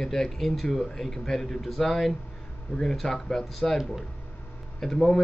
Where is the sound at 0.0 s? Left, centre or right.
Centre.